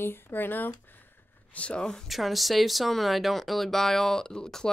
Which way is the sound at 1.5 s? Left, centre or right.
Left.